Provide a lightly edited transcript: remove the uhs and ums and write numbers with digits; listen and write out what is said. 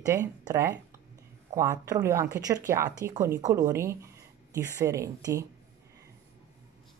3, 4, li ho anche cerchiati con i colori differenti.